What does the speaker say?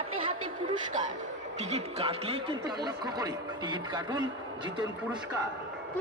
হাতে হাতে পুরস্কার। টিকিট কাটলেই কিন্তু লক্ষ্য করে টিকিট কাটুন, জিতুন পুরস্কার।